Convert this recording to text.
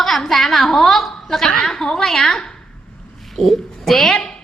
แหมสามอ่ะ หก แล้วก็ยัง หกแล้วยัง เจ็ด